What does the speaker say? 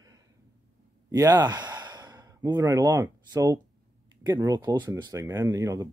Yeah, moving right along. So getting real close in this thing, man. You know, the